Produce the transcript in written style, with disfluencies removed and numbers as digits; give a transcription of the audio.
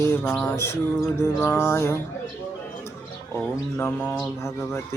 বাসুদেবায়। ওম নমো ভগবতে।